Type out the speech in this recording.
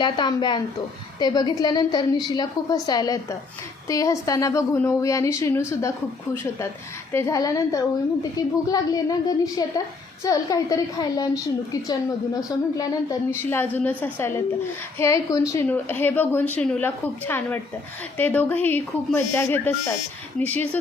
तांब्या आणतो. ते बघितल्यानंतर निशीला खूप हसायला येतं. ते हसताना बघून ओवी आणि श्रीनूसुद्धा खूप खुश होतात. ते झाल्यानंतर ओवी म्हणते की भूक लागली आहे ना गं निशी, आता चल काहीतरी खायला आण श्रीनू किचनमधून. असं म्हटल्यानंतर निशीला अजूनच हसायला येतं. हे बघून श्रीनूला खूप छान वाटतं. ते दोघंही खूप मज्जा घेत असतात. निशी.